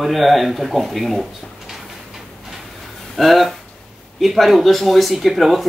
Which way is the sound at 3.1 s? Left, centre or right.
Centre.